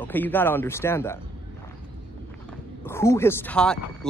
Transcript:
Okay, you got to understand that. Who has taught